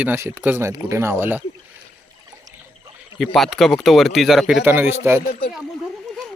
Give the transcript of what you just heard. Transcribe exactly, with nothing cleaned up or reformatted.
ना शेतकच नाहीत कुठे नावाला. ही पातकं फक्त वरती जरा फिरताना दिसतात.